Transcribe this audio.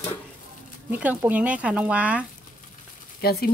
มีเครื่องปรุงหยังแน่ค่ะน้องวา ก็สิ